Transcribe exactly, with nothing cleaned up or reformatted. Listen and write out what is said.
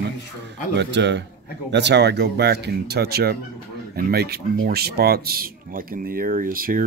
But uh, that's how I go back and touch up and make more spots like in the areas here.